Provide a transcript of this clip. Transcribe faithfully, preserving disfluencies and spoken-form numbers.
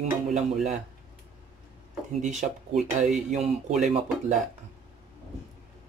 Mamula-mula. At hindi siya kul- ay yung kulay maputla.